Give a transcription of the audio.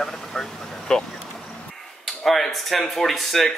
Cool. All right, it's 10:46.